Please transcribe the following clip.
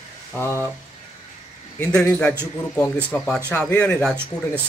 ઇન્દ્રનીલ રાજ્યગુરુ કોંગ્રેસમાં પાછા આવે અને રાજકોટ અને